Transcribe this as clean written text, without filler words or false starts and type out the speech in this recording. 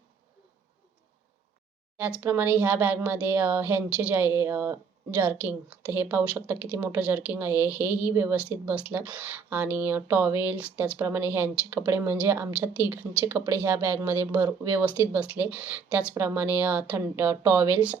त्याचप्रमाणे ह्या बॅगमध्ये ह्यांचे जे आहे जर्किंग, तर हे पाहू शकता किती मोठं जर्किंग आहे, हेही व्यवस्थित बसलं. आणि टॉवेल्स, त्याचप्रमाणे ह्यांचे कपडे, म्हणजे आमच्या तिघांचे कपडे ह्या बॅगमध्ये व्यवस्थित बसले. त्याचप्रमाणे थंड टॉवेल्स.